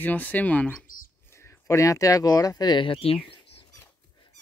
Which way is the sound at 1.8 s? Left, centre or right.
Left.